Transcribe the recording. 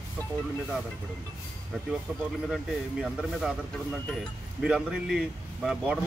పౌరుల మీద ఆధారపడి ఉంది. ప్రతి ఒక్క పౌరుల మీద అంటే మీ అందరి మీద ఆధారపడి ఉందంటే మీరు అందరూ వెళ్ళి బార్డర్.